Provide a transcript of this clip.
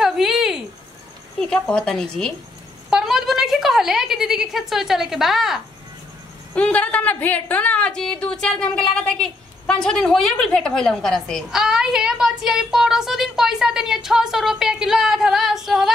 अभी। ई क्या कहतनी जी? प्रमोद बु नहीं कहले कि दीदी के खेत सोए चले के बा। उनकरा त हमरा भेटो ना जी, 2-4 दिन हमके लागत है कि 5-6 दिन होइए कुल भेंट भइला उनकरा से। आई हे बचिया, अभी पड़ोसो दिन पैसा देनी 600 रुपया किलो आधवा सोहवा।